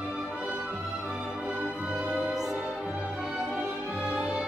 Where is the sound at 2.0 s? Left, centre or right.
Centre.